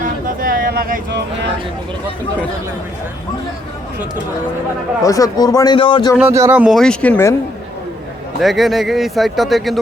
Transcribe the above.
দর্শক, কুরবানি দেওয়ার জন্য যারা মহিষ কিনবেন, দেখেন এই সাইডটাতে কিন্তু।